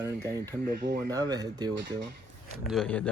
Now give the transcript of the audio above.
કારણ કે અહીં ઠંડો પવન આવે છે તેવો તેવો. જો અહીંયા.